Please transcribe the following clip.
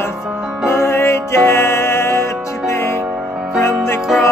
My debt to pay from the cross.